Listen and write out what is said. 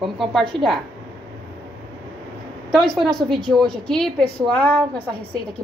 Vamos compartilhar. Então, esse foi nosso vídeo de hoje aqui, pessoal. Com essa receita aqui.